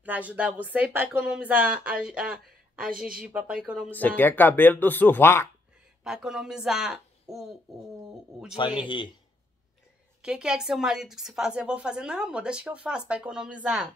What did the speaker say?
Pra ajudar você e pra economizar a gengiba, pra economizar. Você quer cabelo do sovaco. Pra economizar o dinheiro. Faz me rir. O que é que seu marido que você faz? Eu vou fazer? Não, amor, deixa que eu faço pra economizar.